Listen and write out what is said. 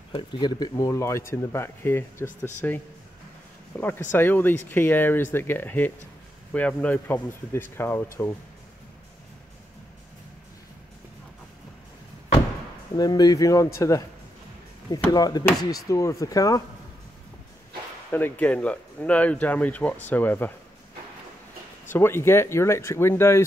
Hopefully get a bit more light in the back here just to see. But like I say, all these key areas that get hit, we have no problems with this car at all. And then moving on to the, if you like, the busiest door of the car. And again, look, no damage whatsoever. So what you get, your electric windows.